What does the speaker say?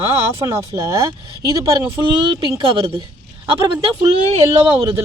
Of and ஆஃபில் இது பாருங்கள், ஃபுல் பிங்காக வருது. அப்புறம் பார்த்தீங்கன்னா ஃபுல் எல்லோவாக வருது.